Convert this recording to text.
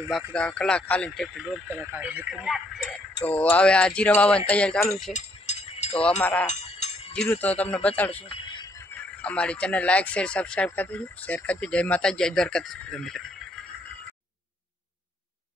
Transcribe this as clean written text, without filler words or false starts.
બાકી તો આ કલાક ખાલી ટ્રેક્ટર દોઢ કલાક આવે. તો હવે આ જીરા વાવવાની તૈયારી ચાલુ છે. તો અમારા જીરું તો તમને બતાડશું. અમારી channel like, share, subscribe કરી દેજો, શેર કરજો. જય માતાજી, જય દ્વારકાધીશ મિત્રો.